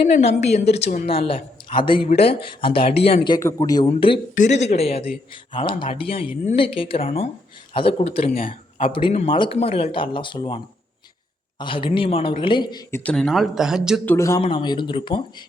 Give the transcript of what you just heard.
நம்பி எந்திரிச்சு வந்தான்ல, அதை விட அந்த அடியான் கேட்கக்கூடிய ஒன்று பெரிது கிடையாது. அதனால் அந்த அடியான் என்ன கேட்குறானோ அதை கொடுத்துருங்க அப்படின்னு மலக்குமார்கள்ட்ட அல்லாஹ் சொல்லுவான். ஆக கண்ணியமானவர்களே, இத்தனை நாள் தஹஜ்ஜுத் தொழுகாமல் நாம் இருந்திருப்போம்.